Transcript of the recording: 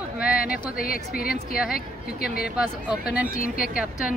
मैंने खुद ये एक्सपीरियंस किया है क्योंकि मेरे पास ओपोनेंट टीम के कैप्टन।